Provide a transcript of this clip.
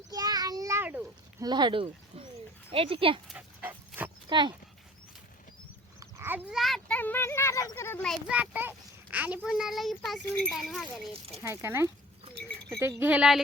आणि लाडू. लाडू. ए चिक्या, काय? जात म्हणणारच करत नाही, जात आणि पुन्हा लगी 5 मिनिटांनी माघारी येते. हाय का नाही? तर ते घ्यायला आले.